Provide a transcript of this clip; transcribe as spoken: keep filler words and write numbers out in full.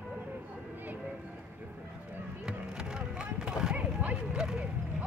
Hey, why you looking?